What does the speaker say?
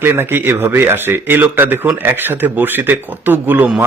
নাকি এভাবেই আসে। এই লোকটা দেখুন একসাথে বড়শিতে কতগুলো মাছ।